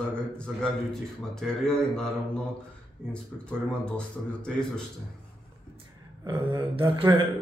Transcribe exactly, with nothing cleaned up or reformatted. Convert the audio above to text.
Zagađujućih materija i naravno inspektorima dostavlja te izveštaje. Dakle,